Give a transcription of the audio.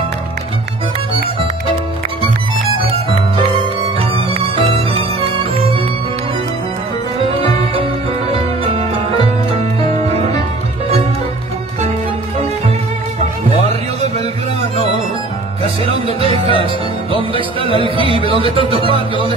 Barrio de Belgrano, caserón de Texas, ¿dónde está el aljibe? ¿Dónde están tus patios? ¿Dónde